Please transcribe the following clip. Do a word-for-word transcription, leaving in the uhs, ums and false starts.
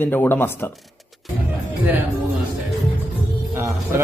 ഇതിന്റെ ഉടമസ്ഥർ. ഇത് മൂന്ന് മാസമായി. ആ.